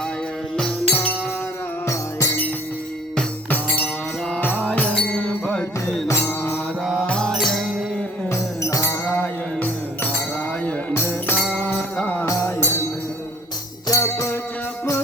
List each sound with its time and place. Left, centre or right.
0.5 s music: centre
1.9 s music: left
4.4 s music: left
5.5 s music: centre
6.1 s mantra: left
7.1 s music: centre
9.6 s music: left
10.9 s music: left
12.2 s music: left
12.5 s music: left
13.8 s music: left